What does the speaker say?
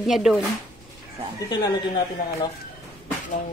Niya doon. Dito lalagyan natin ng ano, ng